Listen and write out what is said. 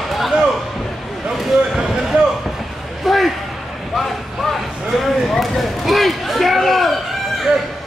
No. No good. Let's go. Three. Three. Shadow.